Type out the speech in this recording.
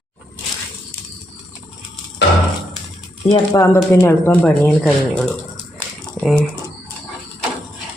ഈ അപ്പാകുമ്പോൾ പിന്നെ എളുപ്പം പണിയാൻ കഴിഞ്ഞോളൂ.